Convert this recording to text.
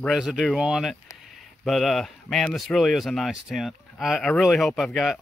residue on it. But man, this really is a nice tent. I really hope I've got